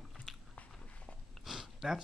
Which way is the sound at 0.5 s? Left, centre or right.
Left.